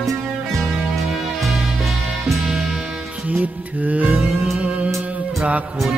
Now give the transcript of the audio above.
คิดถึง พระคุณ